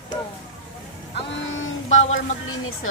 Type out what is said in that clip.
Oo. Ang bawal maglinis.